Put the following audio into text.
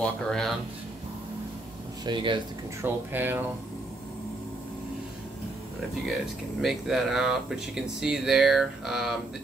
Walk around, I'll show you guys the control panel. I don't know if you guys can make that out, but you can see there,